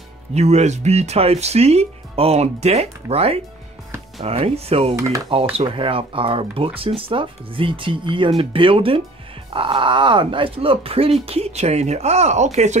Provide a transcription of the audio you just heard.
USB Type-C on deck, right? All right, so we also have our books and stuff. ZTE on the building. Ah, nice little pretty keychain here. Ah, okay, so